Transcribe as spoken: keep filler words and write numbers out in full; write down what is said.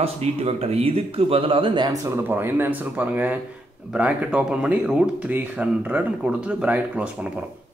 D two vector. இதுக்கு பதிலாக தான் இந்த ஆன்சர் எழுத போகிறோம். என்ன ஆன்சர் பாருங்கள். ப்ராக்கெட் ஓப்பன் பண்ணி ரூட் த்ரீ ஹண்ட்ரட்னு கொடுத்துட்டு ப்ராக்கெட் க்ளோஸ் பண்ண போகிறோம்.